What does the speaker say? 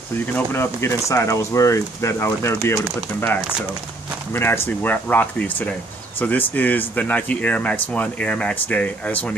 So you can open it up and get inside. I was worried that I would never be able to put them back, so I'm gonna actually rock these today. So this is the Nike Air Max 1 Air Max Day. I just wanted to